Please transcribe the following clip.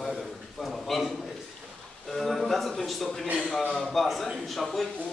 Până la bază. Bine. Dați atunci să o primim ca bază și apoi cu